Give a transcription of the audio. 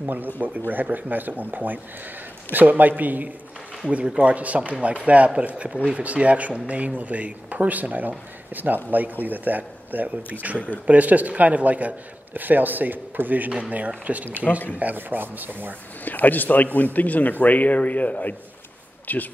What we had recognized at one point. So it might be with regard to something like that, but if I believe it's the actual name of a person, it's not likely that that would be triggered. But it's just kind of like a fail-safe provision in there, just in case you have a problem somewhere. I just like when things in the gray area, I just